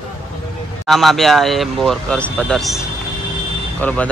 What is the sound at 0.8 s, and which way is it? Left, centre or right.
Speech, centre.